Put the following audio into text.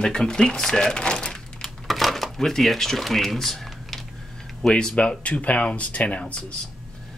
The complete set with the extra queens weighs about 2 pounds 10 ounces.